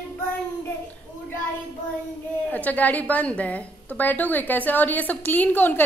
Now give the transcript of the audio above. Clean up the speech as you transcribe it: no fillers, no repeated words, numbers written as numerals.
बंद, गाड़ी बंद है। अच्छा गाड़ी बंद है तो बैठोगे कैसे? और ये सब क्लीन कौन?